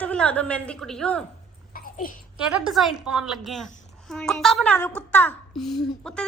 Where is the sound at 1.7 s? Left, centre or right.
Left.